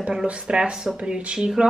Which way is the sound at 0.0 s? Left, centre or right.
Right.